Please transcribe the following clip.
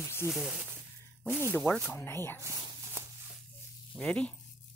Sit up. We need to work on that. Ready?